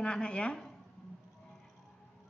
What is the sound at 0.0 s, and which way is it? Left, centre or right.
Speech, centre.